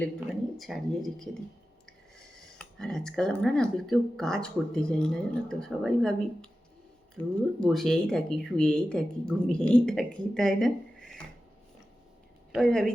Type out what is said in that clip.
একটুখানি ছাড়িয়ে রেখে দিই। আর আজকাল আমরা না কেউ কাজ করতে যাই না, জানো তো, সবাই ভাবি ধুর বসেই থাকি, শুয়েই থাকি, ঘুমিয়েই থাকি, তাই না? সবাই ভাবি।